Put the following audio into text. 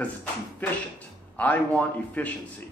Because it's efficient. I want efficiency.